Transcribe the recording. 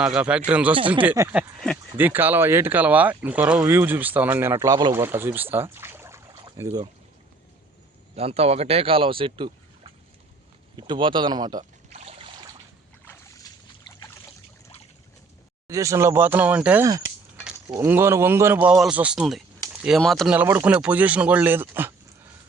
నాకు ఆ ఫ్యాక్టరీని చూస్తుంటే ఇది కాలువ, ఏటి కాలువ. ఇంకో రోజు వ్యూ చూపిస్తా ఉన్నాను నేను, అటు లోపల పోతా చూపిస్తా. ఇదిగో ఇదంతా ఒకటే కాలువ సెట్టు ఇట్టు పోతుంది అనమాట. పొజిషన్లో పోతున్నాం అంటే ఒంగోని ఒంగోని పోవాల్సి వస్తుంది. ఏమాత్రం నిలబడుకునే పొజిషన్ కూడా లేదు.